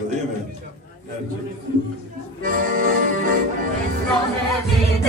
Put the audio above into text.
Değil mi? Erkek.